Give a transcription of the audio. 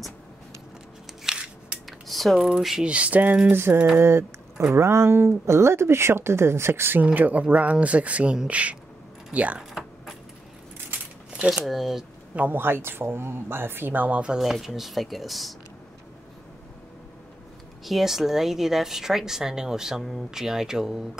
So she stands at around a little bit shorter than 6 inch, around 6 inch. Yeah. Just a normal height for female Marvel Legends figures. Here's Lady Deathstrike standing with some G.I. Joe.